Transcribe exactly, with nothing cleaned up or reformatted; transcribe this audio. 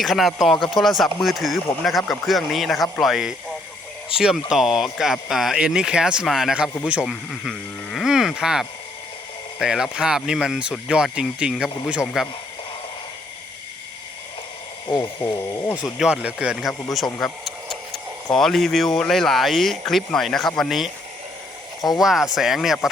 ขนาดต่อกับโทรศัพท์มือถือผมนะครับกับเครื่องนี้นะครับ ปล่อย เชื่อมต่อกับ Anycast มานะครับคุณผู้ชมอื้อหือภาพ แต่ละภาพนี่มันสุดยอดจริง ๆ ครับคุณผู้ชมครับ โอ้โห สุดยอดเหลือเกินครับคุณผู้ชมครับ ขอรีวิวหลาย ๆ คลิปหน่อยนะครับวันนี้ เพราะว่าแสงเนี่ยปะ